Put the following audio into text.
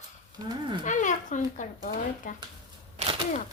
আমি এখন করবো এটা।